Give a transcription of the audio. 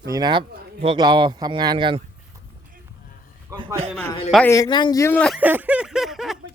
นี่นะครับ พวกเราทำงานกัน กล้องไฟไม่มาให้เลย พระเอกนั่งยิ้มเลย